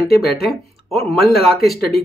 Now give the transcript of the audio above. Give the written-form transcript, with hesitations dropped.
घंटे बैठें और मन लगा के स्टडी।